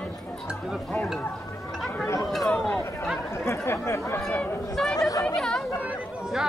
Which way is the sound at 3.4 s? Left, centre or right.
Left.